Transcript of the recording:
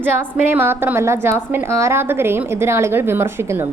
ജാസ്മിനെ മാത്രമല്ല, ജാസ്മിൻ ആരാധകരെയും എതിരാളികൾ വിമർശിക്കുന്നുണ്ട്.